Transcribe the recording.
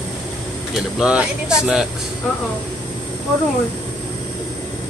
Getting the blunt, snacks. Uh-oh. Hold on.